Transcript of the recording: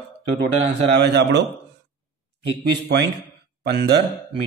તો total answer આવે છે આપણો 21.15 મીટર.